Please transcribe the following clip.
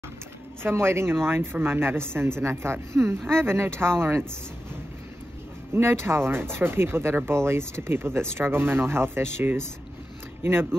So I'm waiting in line for my medicines, and I thought, I have a no tolerance for people that are bullies to people that struggle mental health issues. You know,